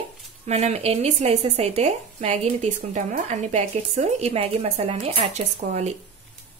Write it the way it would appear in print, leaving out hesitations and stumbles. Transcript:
మనం ఎన్ని స్లైసెస్ అయితే మ్యాగీని తీసుకుంటామో అన్ని ప్యాకెట్స్ ఈ మ్యాగీ మసాలాని యాడ్ చేసుకోవాలి.